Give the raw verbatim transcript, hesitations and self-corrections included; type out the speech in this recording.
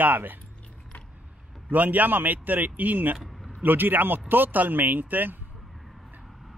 Chiave. Lo andiamo a mettere in, lo giriamo totalmente.